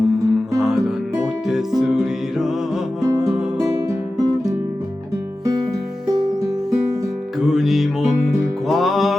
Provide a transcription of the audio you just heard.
하던 못했으리라. 끊임없는.